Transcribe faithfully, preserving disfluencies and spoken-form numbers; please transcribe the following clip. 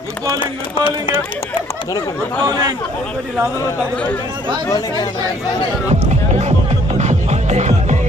Good bowling, good bowling, good bowling.